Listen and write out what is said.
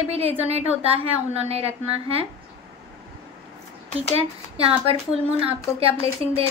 भी रेजोनेट होता है उन्होंने रखना है, ठीक है। यहाँ पर फुल मून आपको क्या ब्लेसिंग दे।